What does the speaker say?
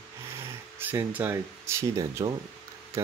现在7点钟。